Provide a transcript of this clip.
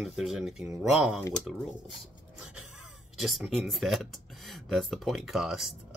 That there's anything wrong with the rules. It just means that that's the point cost.